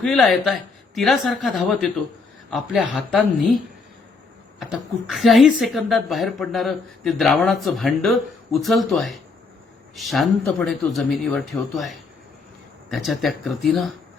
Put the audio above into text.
उखळीला येत आहे, तीरासारखा धावत येतो. आपल्या हातांनी आता कुठल्याही सेकंदात बाहेर पडणारं ते द्रावणाचं भांड उचलतो आहे. शांतपणे तो जमिनीवर ठेवतो आहे. त्याच्या त्या कृतीनं.